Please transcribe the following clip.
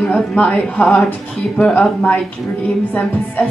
Of my heart, keeper of my dreams, and possessor.